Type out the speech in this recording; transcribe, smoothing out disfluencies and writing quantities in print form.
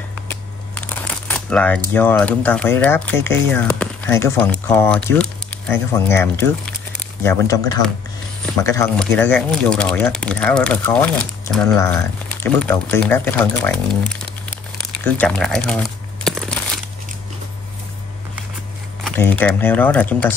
Là do là chúng ta phải ráp hai cái phần kho trước, hai cái phần ngàm trước vào bên trong cái thân. Mà cái thân mà khi đã gắn vô rồi á thì tháo rất là khó nha. Cho nên là cái bước đầu tiên ráp cái thân các bạn cứ chậm rãi thôi. Thì kèm theo đó là chúng ta.